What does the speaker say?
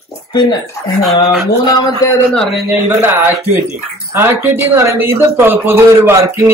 പിന്നെ മൂന്നാമത്തേതെന്ന് പറഞ്ഞു കഴിഞ്ഞാൽ ഇവരുടെ ആക്ടിവിറ്റി. ആക്ടിവിറ്റി എന്ന് പറയുമ്പോൾ ഇത് പൊതുവെ ഒരു വർക്കിംഗ്.